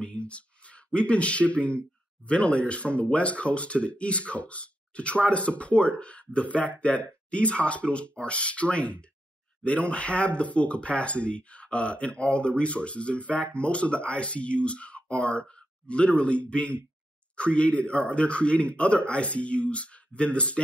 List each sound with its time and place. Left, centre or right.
0.0 s a man's voice: left